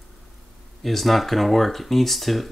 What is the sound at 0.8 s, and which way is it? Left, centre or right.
Speech, centre.